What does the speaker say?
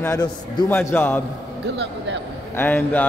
I just do my job. Good luck with that one. And